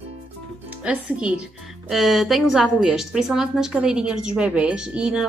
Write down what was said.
A seguir, tenho usado este, principalmente nas cadeirinhas dos bebés e na